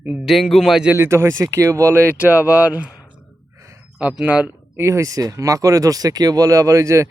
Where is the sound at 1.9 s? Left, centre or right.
Right.